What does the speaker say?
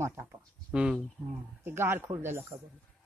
माथा पर। गाड़ खोल देलक।